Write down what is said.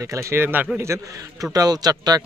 Collection. এটা আরেকটা design, total 4টা।